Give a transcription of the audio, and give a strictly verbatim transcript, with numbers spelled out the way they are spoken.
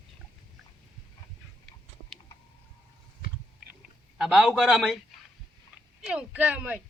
આ બાવ કરે મય. એ ઊંઘે અમાય.